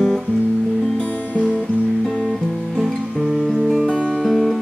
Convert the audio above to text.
(no speech)